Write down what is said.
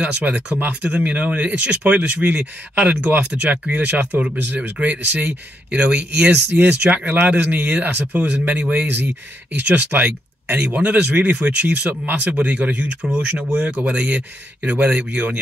That's why they come after them, you know, and it's just pointless, really. I didn't go after Jack Grealish. I thought it was great to see. You know, he is Jack the lad, isn't he? I suppose in many ways he's just like any one of us, really. If we achieve something massive, whether you got a huge promotion at work or whether you're on your